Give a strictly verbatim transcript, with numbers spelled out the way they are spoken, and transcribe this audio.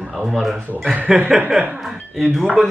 아무 말을 할 수가 없어. 이 누구 건지.